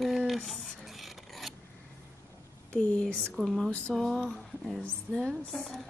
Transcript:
This. The squamosal is this.